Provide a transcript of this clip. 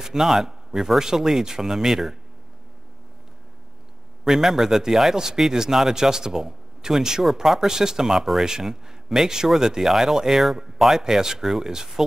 If not, reverse the leads from the meter. Remember that the idle speed is not adjustable. To ensure proper system operation, make sure that the idle air bypass screw is fully